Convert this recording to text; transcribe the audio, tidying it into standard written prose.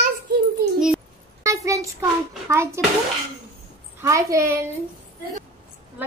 Hi friends, hi చెప్పు. Hi friends.